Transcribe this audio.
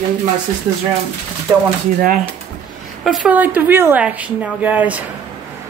In my sister's room. Don't want to see that. But for like the real action now, guys.